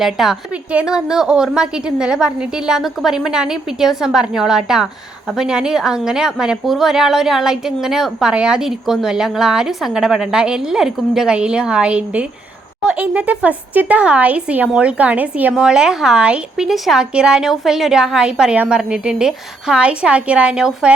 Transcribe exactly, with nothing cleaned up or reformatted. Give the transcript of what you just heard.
കേട്ടാ. പിറ്റേന്ന് വന്ന് ഓർമ്മയാക്കിയിട്ട് ഇന്നലെ പറഞ്ഞിട്ടില്ല എന്നൊക്കെ പറയുമ്പോൾ ഞാൻ പിറ്റേ ദിവസം പറഞ്ഞോളാം കേട്ടാ. അപ്പോൾ ഞാൻ അങ്ങനെ മനഃപൂർവ്വം ഒരാളൊരാളായിട്ട് ഇങ്ങനെ പറയാതിരിക്കൊന്നുമല്ല, നിങ്ങളാരും സങ്കടപ്പെടണ്ട, എല്ലാവർക്കും എന്റെ കയ്യിൽ ഹായ് ഉണ്ട്. അപ്പോൾ ഇന്നത്തെ ഫസ്റ്റത്തെ ഹായ് സിയമോൾക്കാണ്. സിയമോളെ ഹായ്. പിന്നെ ഷാക്കിറ നൗഫലിന് ഒരു ഹായ് പറയാൻ പറഞ്ഞിട്ടുണ്ട്. ഹായ് ഷാക്കിറ നൗഫൽ.